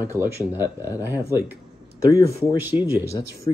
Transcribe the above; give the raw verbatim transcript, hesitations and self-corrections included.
My collection that bad? I have like three or four C Js. That's freaking.